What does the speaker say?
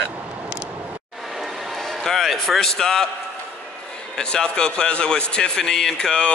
All right, first stop at Southco Plaza was Tiffany & Co.